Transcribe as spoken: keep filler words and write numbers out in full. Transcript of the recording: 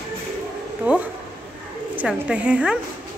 तो चलते हैं हम।